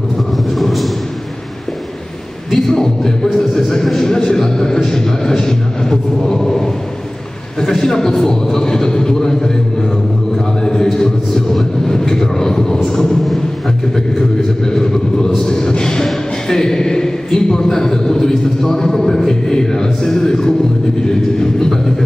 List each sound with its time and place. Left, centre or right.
0.6 s a sound: centre
2.5 s a man's voice: centre
4.1 s a man's voice: left
10.6 s music: left
11.9 s a man's voice: centre
14.6 s a man's voice: left